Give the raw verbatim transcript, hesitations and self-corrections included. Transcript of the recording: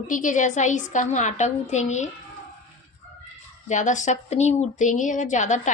रोटी के जैसा ही इसका हम आटा गूँथेंगे, ज़्यादा सख्त नहीं गूँथेंगे। अगर ज़्यादा।